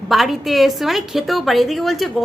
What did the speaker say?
বাড়িতে এসে মানে খেতেও পারে। এদিকে বলছে।